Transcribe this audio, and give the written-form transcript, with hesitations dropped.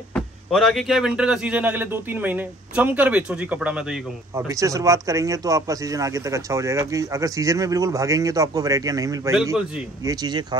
और आगे क्या है, विंटर का सीजन अगले 2-3 महीने जमकर बेचो जी कपड़ा, मैं तो ये कहूँगा। अभी से शुरुआत करेंगे तो आपका सीजन आगे तक अच्छा हो जाएगा, कि अगर सीजन में बिल्कुल भागेंगे तो आपको वैरायटियां नहीं मिल पाएंगी। बिल्कुल जी। ये चीजें खास।